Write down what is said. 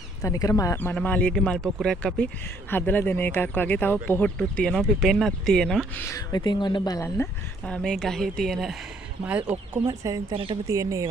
තනිකර මනමාලියගේ මල් පොකුරක් අපි හදලා දෙන එකක් වගේ. තව පොහොට්ටුත් තියෙනවා, පිපෙන්නත් තියෙනවා. ඉතින් ඔන්න බලන්න මේ ගහේ තියෙන මල් ඔක්කොම සැරින් සැරටම තියෙන ඒවා.